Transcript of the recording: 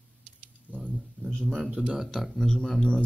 Ладно, нажимаем туда. Так, нажимаем на.